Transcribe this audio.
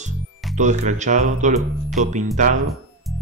Todo escrachado, todo pintado.